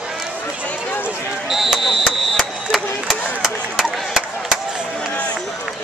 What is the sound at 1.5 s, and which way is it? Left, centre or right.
Mechanisms, centre.